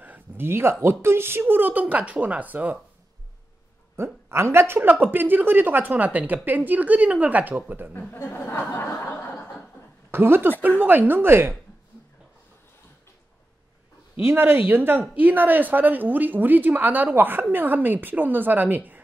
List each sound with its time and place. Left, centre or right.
0.0 s speech: right
3.9 s speech: right
8.1 s speech: left
8.5 s a sound: left
10.1 s speech: right
14.2 s speech: right